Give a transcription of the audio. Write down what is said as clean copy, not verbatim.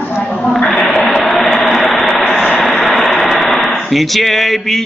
你接 A、B。